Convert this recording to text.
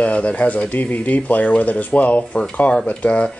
That has a DVD player with it as well for a car, but